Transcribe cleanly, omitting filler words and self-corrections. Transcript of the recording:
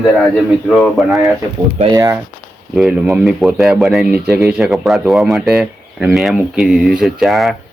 અંદર આજે મિત્રો બનાવ્યા છે પોતૈયા. જોઈ લો, મમ્મી પોતૈયા બનાવીને નીચે ગઈ છે કપડાં ધોવા માટે અને મેં મૂકી દીધી છે ચા.